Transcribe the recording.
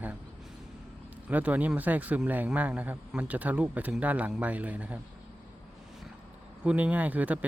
ครับ แล้วตัวนี้มันแทรกซึมแรงมากนะครับ มันจะทะลุไปถึงด้านหลังใบเลยนะครับ พูดง่ายๆคือถ้าเป็น